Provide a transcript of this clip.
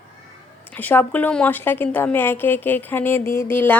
সবগুলো মশলা কিন্তু আমি একে একে এখানে দিয়ে দিলাম।